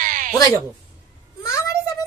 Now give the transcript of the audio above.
কোথায় যাবো? মা বাড়ি যাবে।